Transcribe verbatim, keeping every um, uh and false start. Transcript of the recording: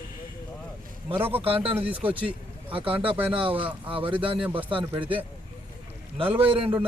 మరొక కాంటాను తీసుకొచ్చి ఆ కాంటా పైన ఆ వ- ఆ వరి ధాన్యం బస్తాను పెడితే నలభై రెండు.